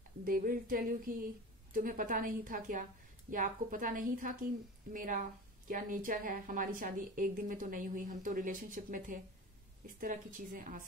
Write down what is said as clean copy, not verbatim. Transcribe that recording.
They will tell you कि तुम्हें पता नहीं था क्या, या आपको पता नहीं था कि मेरा क्या नेचर है, हमारी शादी एक दिन में तो नहीं हुई, हम तो रिलेशनशिप में थे। इस तरह की चीजें आ।